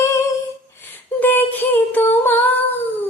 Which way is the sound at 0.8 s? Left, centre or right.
Left.